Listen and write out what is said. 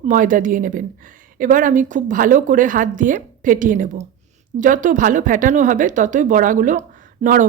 ময়দা দিয়ে নেবেন। এবার আমি খুব ভালো করে হাত দিয়ে ফেটিয়ে নেব। যত ভালো ফেটানো হবে ততই বড়াগুলো নরম।